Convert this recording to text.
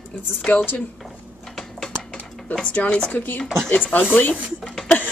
It's a skeleton. That's Johnny's cookie. It's ugly.